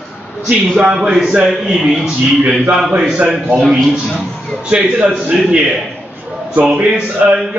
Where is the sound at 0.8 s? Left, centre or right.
Centre.